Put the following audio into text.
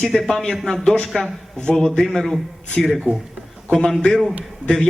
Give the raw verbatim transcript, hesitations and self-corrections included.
Пам'ятна дошка Володимиру Цірику, командиру дев'ятої.